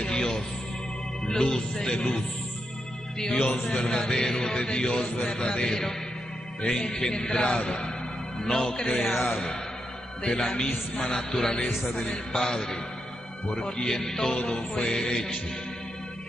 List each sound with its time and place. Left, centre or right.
0.0 s music: centre
3.2 s a man's voice: centre
3.5 s music: centre
9.1 s a man's voice: centre
10.6 s music: centre